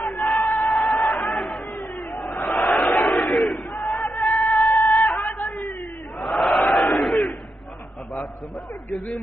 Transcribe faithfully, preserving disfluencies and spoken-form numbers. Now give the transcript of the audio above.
अब बात समझ किसी।